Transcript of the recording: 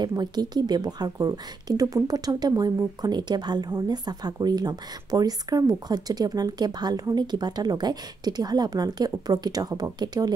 মই কি কি ব্যৱহাৰ কৰোঁ। কিন্তু পোনপ্ৰথমতে মই মুখখন এতিয়া ভাল ধৰণে চাফা কৰি ল'ম। পৰিষ্কাৰ মুখত যদি আপোনালোকে ভাল ধৰণে কিবা এটা লগায়, তেতিয়াহ'লে আপোনালোকে উপকৃত হ'ব। কেতিয়াও।